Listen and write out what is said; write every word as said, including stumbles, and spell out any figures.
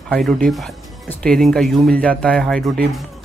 Hydro dip steering का you मिल जाता है, हाइड्रोडिप।